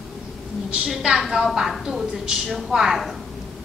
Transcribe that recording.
你吃蛋糕把肚子吃坏了。